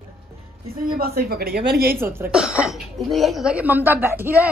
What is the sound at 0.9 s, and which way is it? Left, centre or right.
Speech, right.